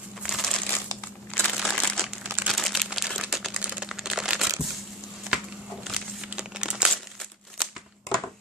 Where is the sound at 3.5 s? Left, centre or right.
Centre.